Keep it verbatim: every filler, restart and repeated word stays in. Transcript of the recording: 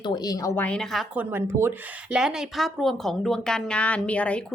ตัวเองเอาไว้นะคะ คนวันพุธ และในภาพรวมของดวงการงานมีอะไรให้คุณ